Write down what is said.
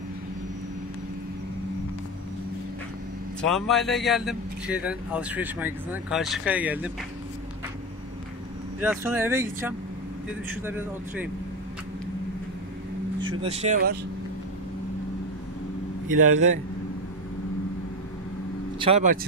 Tramvayla geldim. Şeyden, alışveriş merkezinden Karşıyaka'ya geldim. Biraz sonra eve gideceğim. Dedim şurada biraz oturayım. Şurada şey var. İleride çay bahçesi.